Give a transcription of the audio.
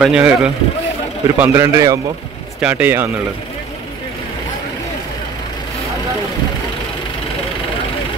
പറഞ്ഞ ഒരു 12:30 ആകുമ്പോൾ സ്റ്റാർട്ട് ചെയ്യാമെന്നുള്ളത്.